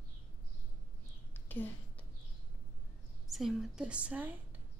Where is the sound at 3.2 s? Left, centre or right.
Centre.